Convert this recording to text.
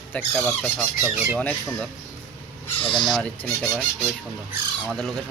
প্রত্যেকটা বাচ্চা স্বাস্থ্য বডি অনেক সুন্দর, যাদের নেওয়ার ইচ্ছে নিতে পারেন, খুবই সুন্দর। আমাদের লোকেশন।